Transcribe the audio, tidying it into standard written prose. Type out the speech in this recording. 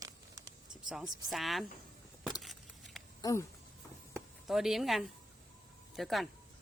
12 13โตดีเหมือนกัน เดี๋ยวก่อน